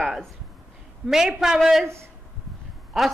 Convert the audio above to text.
May Powers.